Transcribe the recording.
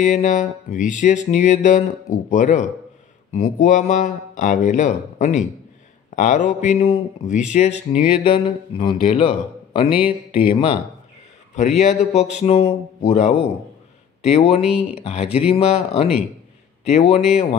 એના વિશેષ નિવેદન ઉપર મૂકવામાં આવેલ અને આરોપીનું વિશેષ નિવેદન નોંધેલ અને તેમાં ફરિયાદ પક્ષનો પુરાવો તેઓની હાજરીમાં અને તેઓને.